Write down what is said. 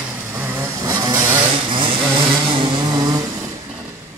(no speech)